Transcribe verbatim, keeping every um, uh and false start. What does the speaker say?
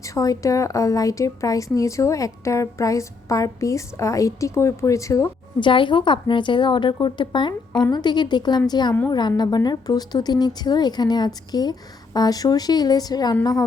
ছয়টা লাইটের প্রাইস নিয়েছিল, একটার price per piece eighty করে পড়েছিল। যাই হোক, আপনারা চাইলে অর্ডার করতে পারেন। অন্যদিকে দেখলাম যে আম্মু রান্নাবান্নার প্রস্তুতি নিচ্ছিল। এখানে আজকে সর্ষে ইলিশ রান্না হবে।